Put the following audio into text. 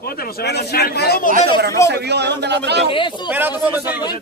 Pero si el palomo pero no se vio de dónde la trajo. Espérate un momentito.